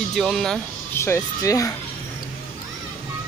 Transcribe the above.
Идем на шествие.